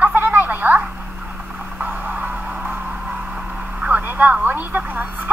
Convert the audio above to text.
されないわよ。これが鬼族の力。